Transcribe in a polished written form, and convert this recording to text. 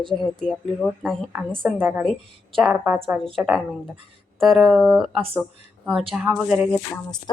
जी आहे ती आपली होत नाही आणि संध्याकाळी 4-5 वाजेच्या टायमिंगला. तर असो, चहा वगैरे घेतला मस्त.